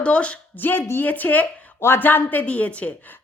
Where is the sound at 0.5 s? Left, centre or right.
Left.